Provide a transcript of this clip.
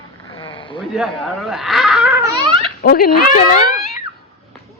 ওকে নিচ্ছে না।